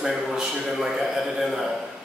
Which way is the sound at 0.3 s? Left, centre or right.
Centre.